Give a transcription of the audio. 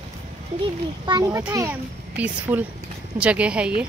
दीदी, पानी बहुत ही पीसफुल जगह है ये।